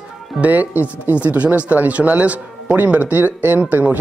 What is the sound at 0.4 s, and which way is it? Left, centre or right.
Speech, right.